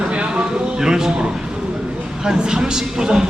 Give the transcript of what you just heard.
이런 식으로 한 30도 정도.